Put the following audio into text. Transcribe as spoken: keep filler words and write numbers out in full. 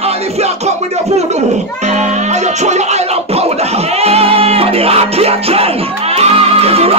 And if you come with your voodoo and you throw your island powder for the archangel is.